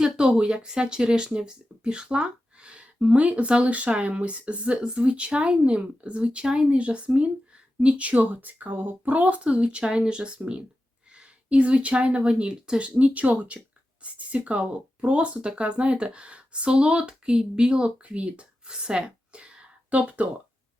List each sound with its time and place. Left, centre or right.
0.0 s speech: centre